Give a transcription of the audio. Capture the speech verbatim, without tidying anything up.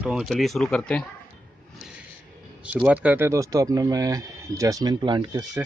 तो चलिए शुरू करते हैं। शुरुआत करते हैं दोस्तों अपने मैं जैस्मिन प्लांट के से।